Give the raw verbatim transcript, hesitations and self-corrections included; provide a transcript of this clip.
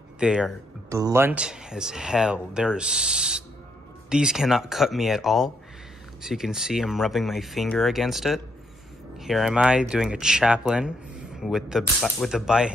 They are blunt as hell. There's these cannot cut me at all. So you can see I'm rubbing my finger against it. Here am I doing a Chaplin with the with the by.